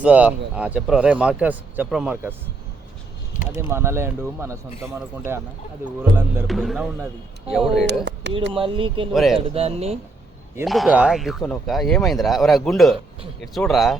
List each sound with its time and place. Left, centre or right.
0.0 s speech: centre
3.5 s speech: centre
8.5 s speech: right
9.1 s speech: centre
9.4 s speech: right
10.7 s speech: centre